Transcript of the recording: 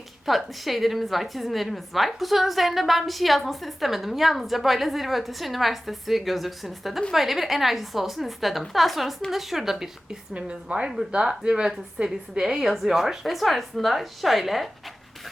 Tatlı şeylerimiz var, çizimlerimiz var. Kutunun üzerinde ben bir şey yazmasını istemedim. Yalnızca böyle Zirve Ötesi Üniversitesi gözüksün istedim. Böyle bir enerjisi olsun istedim. Daha sonrasında şurada bir ismimiz var. Burada Zirve Ötesi serisi diye yazıyor. Ve sonrasında şöyle